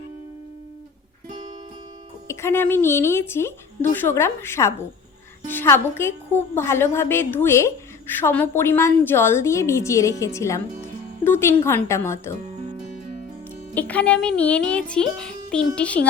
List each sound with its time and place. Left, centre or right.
2.2 s a woman's voice: centre
13.7 s speech: centre